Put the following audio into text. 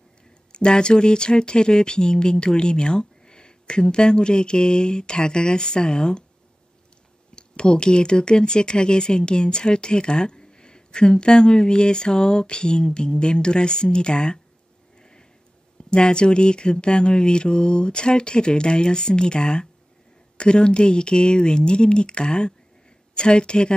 나졸이 철퇴를 빙빙 돌리며 금방울에게 다가갔어요. 보기에도 끔찍하게 생긴 철퇴가 금방울 위에서 빙빙 맴돌았습니다. 나졸이 금방울 위로 철퇴를 날렸습니다. 그런데 이게 웬일입니까? 철퇴가